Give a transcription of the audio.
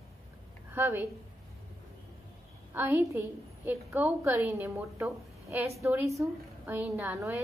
હવે અહીંથી એક કર્વ કરીને મોટો એસ દોરીશું, અહીં નાનો.